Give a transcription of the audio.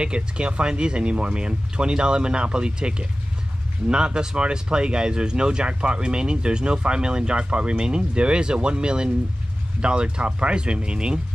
Tickets. Can't find these anymore, man. $20 Monopoly ticket. Not the smartest play, guys. There's no jackpot remaining. There's no 5 million jackpot remaining. There is a $1 million top prize remaining.